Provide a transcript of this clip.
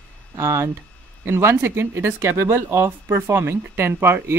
And in 1 second it is capable of performing 10 power 8